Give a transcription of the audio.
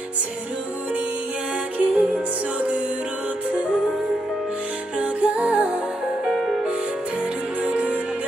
새로운 이야기 속으로 들어가 다른 누군가.